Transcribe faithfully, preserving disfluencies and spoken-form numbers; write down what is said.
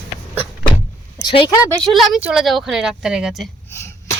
শরীর খারাপ বেশি হলে আমি চলে যাবো ওখানে ডাক্তারের কাছে।